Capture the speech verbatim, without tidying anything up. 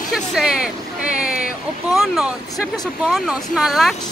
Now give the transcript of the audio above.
Έπιασε ε, ο πόνος, τους έπιασε ο πόνος να αλλάξουν.